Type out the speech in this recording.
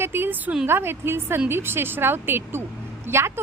तालुक्यातील सुनगाव येथील संदीप शेषराव तेटू या.